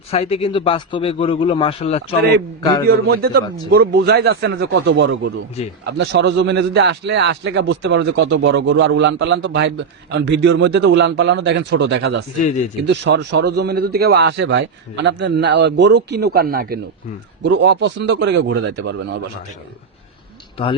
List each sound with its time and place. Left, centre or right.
0.1 s a man's voice: left
2.8 s a man's voice: right